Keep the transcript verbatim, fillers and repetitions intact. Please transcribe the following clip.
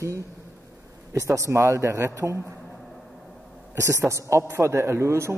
Ist das Mahl der Rettung. Es ist das Opfer der Erlösung.